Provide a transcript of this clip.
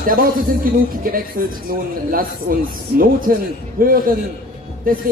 Der Worte sind genug gewechselt, nun lasst uns Noten hören. Deswegen.